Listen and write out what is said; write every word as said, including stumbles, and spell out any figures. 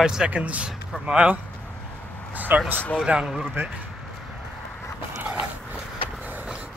Five seconds per mile. Starting to slow down a little bit.